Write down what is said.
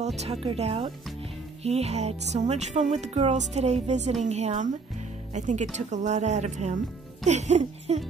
All tuckered out. He had so much fun with the girls today visiting him. I think it took a lot out of him.